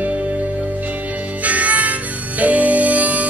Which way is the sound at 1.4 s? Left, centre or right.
Right.